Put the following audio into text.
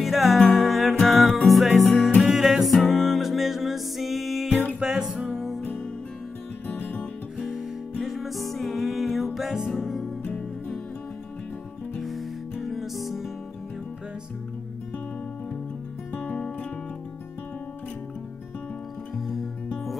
Respirar. Não sei se mereço, mas mesmo assim eu peço. Mesmo assim eu peço. Mesmo assim eu peço.